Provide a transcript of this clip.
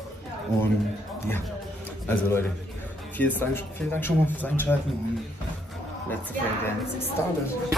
Und ja, also Leute, vielen Dank schon mal fürs Einschalten und let's the Dance started.